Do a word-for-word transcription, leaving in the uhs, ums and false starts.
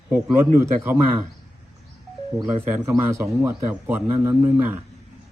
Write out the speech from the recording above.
หกล้นอยู่แต่เขามา หกหลักแสนเขามาสองงวด แต่ก่อนนั้นนั้นไม่มา